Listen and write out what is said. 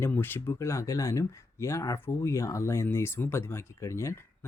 മുഷിബുകൾ അകലാനും യാ അഫൂ യാ അല്ലാ എന്ന ഇസ്മു പതിവാക്കി കഴിഞ്ഞാൽ.